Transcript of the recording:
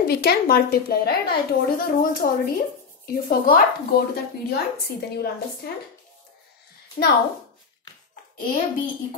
We can multiply, right? I told you the rules already. If you forgot, go to that video and see, then you will understand. Now AB equal